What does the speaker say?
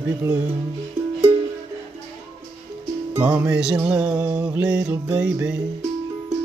Blue. Mommy's in love, little baby.